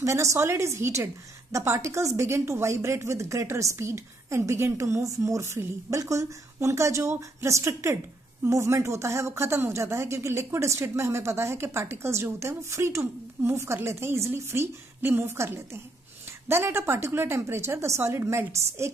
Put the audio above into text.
When a solid is heated, the particles begin to vibrate with greater speed and begin to move more freely. बिल्कुल उनका जो restricted movement होता है वो खत्म हो जाता है, क्योंकि लिक्विड स्टेट में हमें पता है कि पार्टिकल्स जो होते हैं वो free to move कर लेते हैं, easily freely move कर लेते हैं। Then at a particular temperature the solid melts. एक